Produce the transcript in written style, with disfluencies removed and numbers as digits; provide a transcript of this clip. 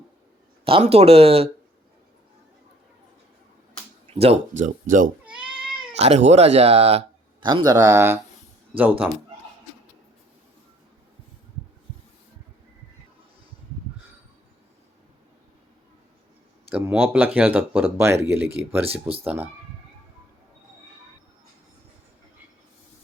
थांब थोडं. जाऊ जाऊ जाऊ. अरे हो राजा, थांब जरा, जाऊ थांब. तर मॉपला खेळतात परत बाहेर गेले की फरशी पुसताना.